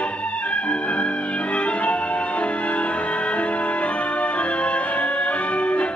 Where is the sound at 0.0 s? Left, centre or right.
Left.